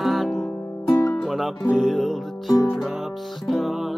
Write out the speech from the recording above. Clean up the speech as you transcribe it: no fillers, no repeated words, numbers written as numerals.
When I feel the teardrops start.